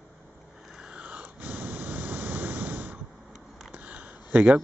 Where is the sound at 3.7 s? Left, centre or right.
Right.